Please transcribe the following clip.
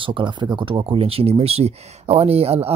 Soka la Afrika kutoka kule nchini Misri. Hawa ni Al.